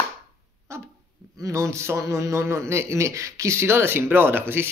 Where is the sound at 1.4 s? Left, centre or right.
Right.